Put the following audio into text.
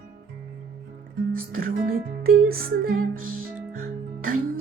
Струни тиснеш, то.